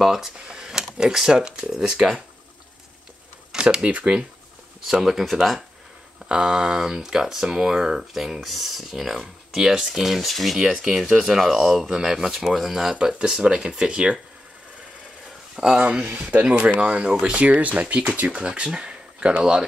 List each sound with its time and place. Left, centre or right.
0.0 s speech: centre
0.5 s cash register: centre
1.7 s speech: centre
3.5 s speech: right
5.0 s speech: centre
6.2 s speech: centre
10.6 s speech: centre
13.3 s speech: centre
15.5 s speech: centre
15.8 s speech: right